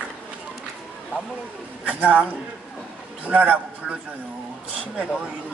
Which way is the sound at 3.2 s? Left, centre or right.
Right.